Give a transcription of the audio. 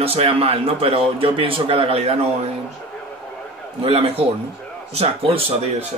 No se vea mal, ¿no? Pero yo pienso que la calidad no es la mejor, ¿no? O sea, Colsa, tío, o sea.